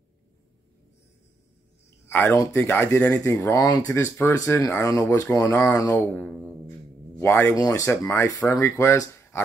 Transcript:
I don't think I did anything wrong to this person. I don't know what's going on. I don't know why they won't accept my friend request. I